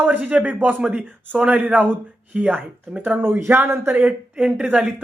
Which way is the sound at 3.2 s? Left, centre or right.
Right.